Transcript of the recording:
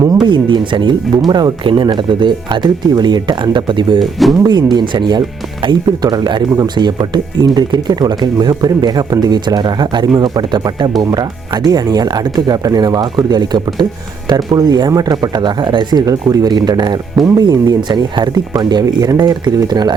Mumbai Indians அணியில் பும்ராவுக்கு என்ன நடந்தது? அதிருப்தி வெளியிட்ட அந்த பதிவு. மும்பை இந்தியன்ஸ் அணியால் IPL தொடரில் அறிமுகம் செய்யப்பட்டு இன்று கிரிக்கெட் உலகில் மிக பெரும் வேகப்பந்து வீச்சாளராக அறிமுகப்படுத்தப்பட்ட பும்ரா அதே அணியால் அடுத்த கேப்டன் என வாக்குறுதி அளிக்கப்பட்டு தற்பொழுது ஏமாற்றப்பட்டதாக ரசிகர்கள் கூறி வருகின்றனர். மும்பை இந்தியன்ஸ் அணி ஹர்திக் பாண்டியாவை 2024.